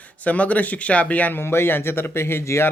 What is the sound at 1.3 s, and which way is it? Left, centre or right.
Speech, left.